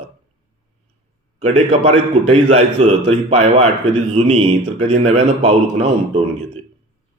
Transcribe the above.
कडेकपारीत कुठेही जायचं तर ही पायवाट कधी जुनी तर कधी नव्यानं पाऊलखुणा उमटवून घेते.